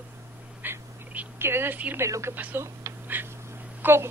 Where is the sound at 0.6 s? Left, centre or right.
Right.